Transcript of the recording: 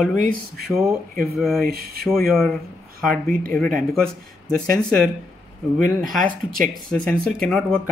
Always show your heartbeat every time, because the sensor has to check. The sensor cannot work.